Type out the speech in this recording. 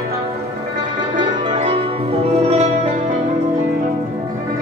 (no speech)